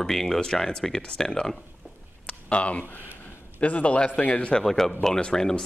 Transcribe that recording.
Being those giants we get to stand on. This is the last thing. I just have like a bonus random.